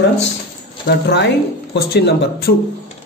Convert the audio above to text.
Students, the try question number 2.